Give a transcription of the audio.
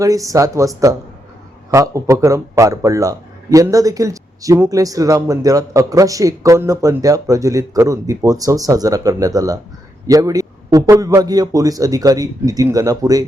संध्याकाळी 7 वाजता हा उपक्रम पार पडला. यंदा देखील चिमुकले श्रीराम मंदिरात 1151 पणत्या प्रज्वलित करून दीपोत्सव साजरा करण्यात आला. यावेळी उपविभागीय पोलीस अधिकारी नितीन गणापुरे.